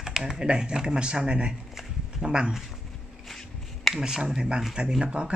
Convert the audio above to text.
Đấy, đẩy cho cái mặt sau này này nó bằng, cái mặt sau này phải bằng, tại vì nó có.